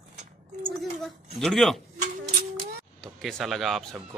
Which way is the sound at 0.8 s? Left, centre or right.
Centre.